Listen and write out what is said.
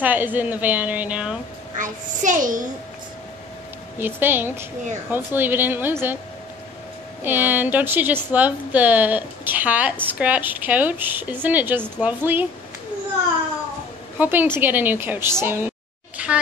Hat is in the van right now. I think. You think? Yeah. Hopefully we didn't lose it. Yeah. And don't you just love the cat scratched couch? Isn't it just lovely? No. Hoping to get a new couch soon. Cat.